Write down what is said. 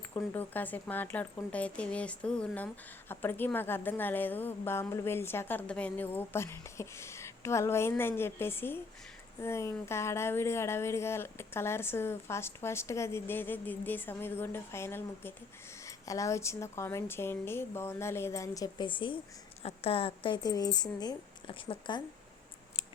పెట్టుకుంటూ కాసేపు మాట్లాడుకుంటూ అయితే వేస్తూ ఉన్నాము. అప్పటికి మాకు అర్థం కాలేదు, బాంబులు పేల్చాక అర్థమైంది, ఓ 12 అయిందని చెప్పేసి. ఇంకా హడావిడిగా హడావిడిగా కలర్స్ ఫాస్ట్ ఫాస్ట్గా దిద్దేసాము. ఇదిగోండి ఫైనల్ ముగ్గు అయితే ఎలా వచ్చిందో కామెంట్ చేయండి, బాగుందా లేదా అని చెప్పేసి. అక్క అయితే వేసింది, లక్ష్మక్క.